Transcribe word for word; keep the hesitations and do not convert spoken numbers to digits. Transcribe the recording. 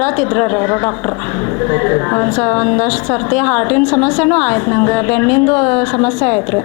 ಹೇಳ್ತಿದ್ರು ರೀ ಅವರು ಡಾಕ್ಟ್ರು. ಒಂದು ಸ ಒಂದಷ್ಟು ಸರ್ತಿ ಹಾರ್ಟಿನ ಸಮಸ್ಯೆನೂ ಆಯ್ತು ನಂಗೆ, ಬೆನ್ನಿಂದು ಸಮಸ್ಯೆ ಆಯ್ತು ರೀ.